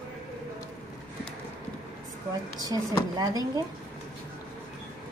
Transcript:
इसको अच्छे से मिला देंगे।